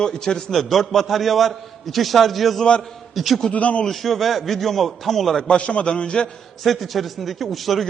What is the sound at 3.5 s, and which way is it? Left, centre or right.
Speech, left.